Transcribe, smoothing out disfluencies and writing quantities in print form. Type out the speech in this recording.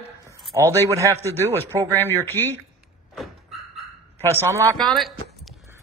All they would have to do is program your key, press unlock on it.